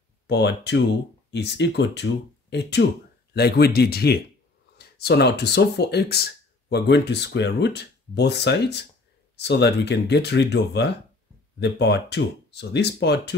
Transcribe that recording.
power 2 is equal to a 2, like we did here. So now to solve for x, we're going to square root both sides so that we can get rid of the power 2. So this power 2